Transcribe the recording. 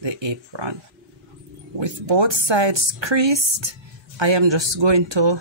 the apron. With both sides creased, I am just going to